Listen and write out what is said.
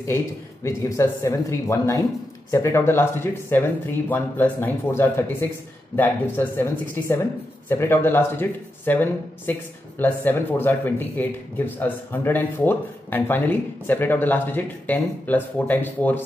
8, which gives us 7319. Separate out the last digit, 731 plus 9 4s are 36, that gives us 767. Separate out the last digit, 7 6 plus 7 4s are 28 gives us 104. And finally, separate out the last digit, 10 plus 4 times 4,